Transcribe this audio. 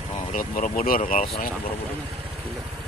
Oh, dekat Borobudur kalau sana ke Borobudur. Gila.